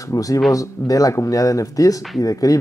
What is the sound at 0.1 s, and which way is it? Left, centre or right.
Speech, left.